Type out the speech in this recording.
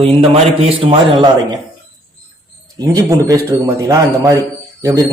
இந்த மாதிரி பேஸ்ட் மாதிரி நல்லா அரைங்க. இஞ்சி பூண்டு பேஸ்ட் இருக்கும் பார்த்தீங்களா, இந்த மாதிரி எப்படி இருக்கும்.